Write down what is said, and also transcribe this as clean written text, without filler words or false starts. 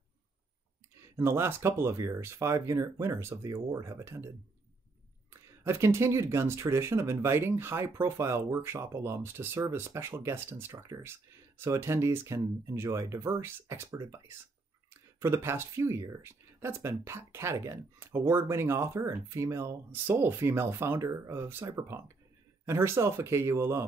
In the last couple of years, 5 winners of the award have attended. I've continued Gunn's tradition of inviting high-profile workshop alums to serve as special guest instructors so attendees can enjoy diverse expert advice. For the past few years, that's been Pat Cadigan, award-winning author and sole female founder of Cyberpunk, and herself a KU alum.